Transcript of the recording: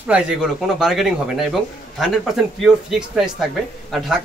Price এগুলো কোনো bargaining হবে না এবং 100% pure fixed price থাকবে। আর ঢাকা।